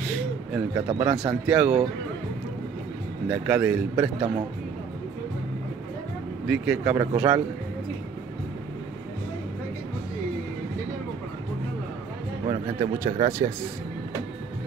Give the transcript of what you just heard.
En el catamarán Santiago, de acá del préstamo, dique Cabra Corral. Bueno, gente, muchas gracias.